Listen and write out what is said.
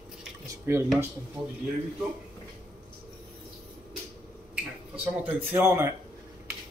Adesso qui è rimasto un po' di lievito. Facciamo attenzione.